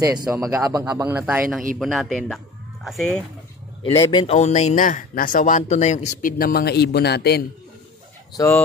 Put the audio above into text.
So mag-aabang-abang na tayo ng ibon natin kasi 11:09 na. Nasa 1-2 na yung speed ng mga ibon natin. So